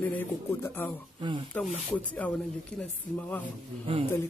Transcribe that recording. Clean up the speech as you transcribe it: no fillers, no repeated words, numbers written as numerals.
Nde naye kokota awa. Ntango nakoti awa, naleki na nsima awa.